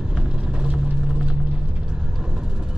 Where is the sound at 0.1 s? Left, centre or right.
Right.